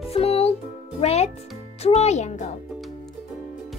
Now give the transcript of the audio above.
Small red triangle.